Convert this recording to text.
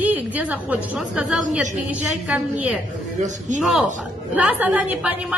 Где захочешь. Он сказал: нет, приезжай ко мне. Но раз она не понимает,